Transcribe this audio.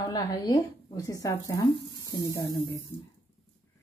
आंवला है ये, उस हिसाब से हम चीनी डालेंगे इसमें।